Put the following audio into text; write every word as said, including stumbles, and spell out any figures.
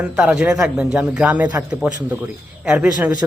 তারা জেনে থাকবেন যে আমি গ্রামে থাকতে পছন্দ করি। এর পিছনে কিছু।